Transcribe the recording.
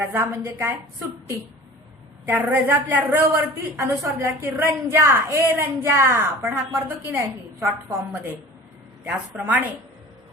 रजा म्हणजे काय? सुट्टी. त्या रजातल्या र वरती अनुस्वार दिला की रंजा, ए रंजा, आपण हाक मारतो की नाही शॉर्ट फॉर्म मध्ये. त्याचप्रमाणे.